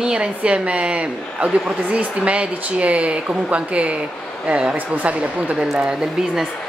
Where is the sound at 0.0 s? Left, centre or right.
Centre.